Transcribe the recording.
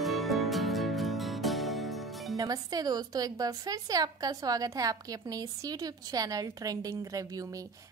नमस्ते दोस्तों, एक बार फिर से आपका स्वागत है आपके अपने इस YouTube channel trending review में।